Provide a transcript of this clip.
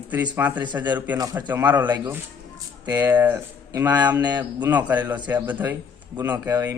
30-35 હજાર રૂપિયાનો ખર્ચો મારો લાગ્યો. તે એમાં અમને ગુનો કરેલો છે, આ બધોય ગુનો કહેવાય.